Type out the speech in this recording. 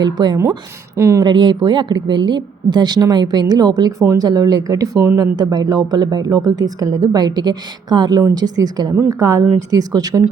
వెళ్ళిపోయాము. రెడీ అయిపోయి అక్కడికి వెళ్ళి దర్శనం అయిపోయింది. లోపలికి ఫోన్స్ అలౌ లేదు కాబట్టి ఫోన్ అంతా లోపల తీసుకెళ్ళలేదు, బయటికే కార్లో ఉంచేసి తీసుకెళ్ళాము. ఇంకా కార్లో నుంచి తీసుకొచ్చుకొని.